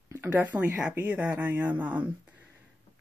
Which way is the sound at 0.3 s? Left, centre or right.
Right.